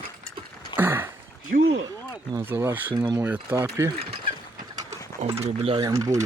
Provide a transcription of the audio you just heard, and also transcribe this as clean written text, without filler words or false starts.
На завершеному етапі обробляємо бульбу.